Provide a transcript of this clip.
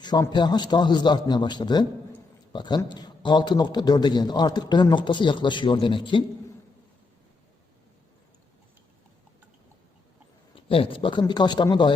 Şu an pH daha hızlı artmaya başladı. Bakın 6.4'e geldi. Artık dönüm noktası yaklaşıyor demek ki. Evet, bakın birkaç damla daha.